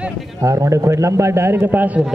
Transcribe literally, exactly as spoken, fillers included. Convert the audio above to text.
और नोडे खोज लंबा डायरेक्ट पास।